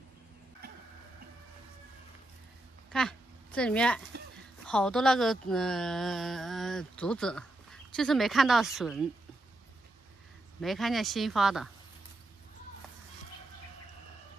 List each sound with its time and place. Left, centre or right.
2.9 s a woman's voice: centre
10.6 s a woman's voice: centre